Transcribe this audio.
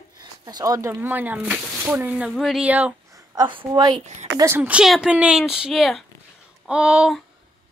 That's all the money I'm putting in the video. Off white. I got some champions, yeah. Oh.